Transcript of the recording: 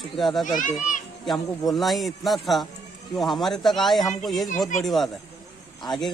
शुक्रिया अदा करते कि हमको बोलना ही इतना था कि वो हमारे तक आए, हमको ये बहुत बड़ी बात है। आगे।